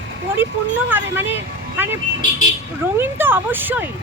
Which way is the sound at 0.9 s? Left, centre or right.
Centre.